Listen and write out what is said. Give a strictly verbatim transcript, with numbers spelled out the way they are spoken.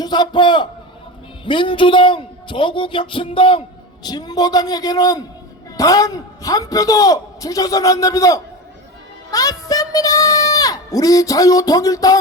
주사파, 민주당, 조국혁신당, 진보당에게는 단 한 표도 주셔서는 안 됩니다. 맞습니다. 우리 자유통일당.